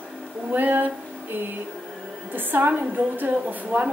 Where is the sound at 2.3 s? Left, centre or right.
Right.